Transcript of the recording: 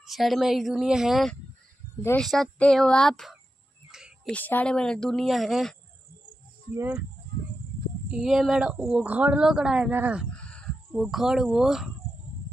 Side में दुनिया है, देख सकते हो आप। इस साइड मेरा दुनिया है। ये मेरा वो घर लग रहा है ना, वो घर वो।